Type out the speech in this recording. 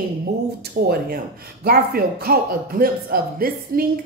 Moved toward him. Garfield caught a glimpse of listening.